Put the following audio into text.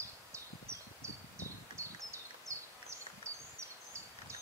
(no speech)